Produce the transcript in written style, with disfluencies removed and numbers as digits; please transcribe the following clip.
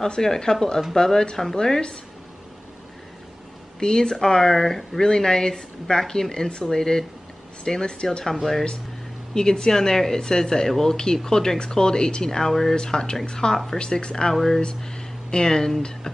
Also got a couple of Bubba tumblers. These are really nice vacuum insulated stainless steel tumblers. You can see on there it says that it will keep cold drinks cold 18 hours, hot drinks hot for 6 hours, and a